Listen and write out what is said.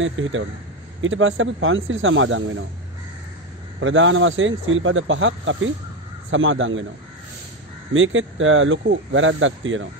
පිහිටවනවා. ඊට පස්සේ අපි පන්සිල් සමාදන් වෙනවා. ප්‍රධාන වශයෙන් සිල්පද පහක් අපි සමාදන් වෙනවා. මේකෙත් ලොකු වැරැද්දක් තියෙනවා.